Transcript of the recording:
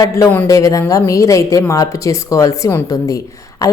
లో ఉండే విధంగా మీరైతే మార్పు చేసుకోవాల్సి ఉంటుంది.